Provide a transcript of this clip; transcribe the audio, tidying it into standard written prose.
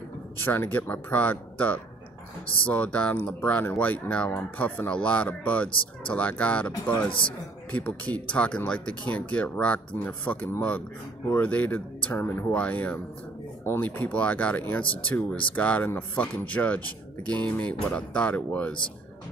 Trying to get my product up. Slow down the brown and white now. I'm puffing a lot of buds till I got a buzz. People keep talking like they can't get rocked in their fucking mug. Who are they to determine who I am? Only people I gotta answer to is God and the fucking judge. The game ain't what I thought it was.